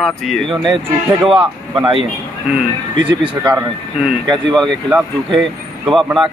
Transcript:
चाहिए। इन्होंने झूठे गवाह बनाई है बीजेपी सरकार ने, केजरीवाल के खिलाफ झूठे गवाह बना।